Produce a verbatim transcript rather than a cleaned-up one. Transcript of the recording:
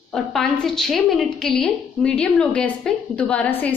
और पाँच से छः मिनट के लिए medium लो गैस पे दोबारा से।